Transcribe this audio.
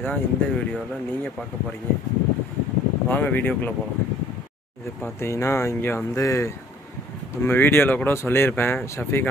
தான் இந்த வீடியோவில் நீங்கள் பார்க்க போகிறீங்க. வாங்க வீடியோக்குள்ளே போகலாம். இது பார்த்தீங்கன்னா இங்கே வந்து நம்ம வீடியோவில் கூட சொல்லியிருப்பேன், ஷஃபீக்.